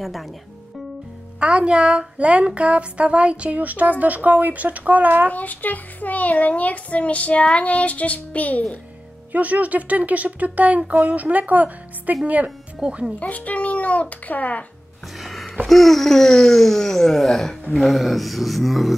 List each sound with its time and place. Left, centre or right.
0.0 s a sound: centre
1.4 s a woman's voice: right
5.3 s a child's voice: left
9.3 s speech: right
12.4 s speech: centre
13.2 s speech: left
15.1 s a sound: centre